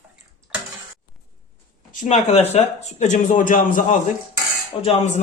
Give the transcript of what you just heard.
Şimdi arkadaşlar sütlacımızı ocağımıza aldık. Ocağımızın